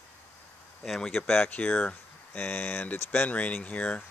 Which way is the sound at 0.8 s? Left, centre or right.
Centre.